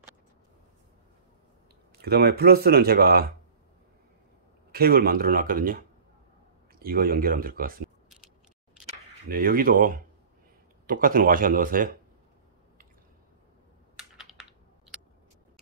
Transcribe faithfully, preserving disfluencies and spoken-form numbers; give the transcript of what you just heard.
그 다음에 플러스는 제가 케이블 만들어 놨거든요. 이거 연결하면 될 것 같습니다. 네, 여기도 똑같은 와셔 넣어서요.